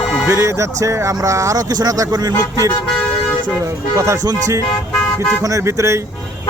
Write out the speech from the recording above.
বেরিয়ে যাচ্ছে। আমরা আরও কিছু নেতাকর্মীর মুক্তির কথা শুনছি কিছুক্ষণের ভিতরেই।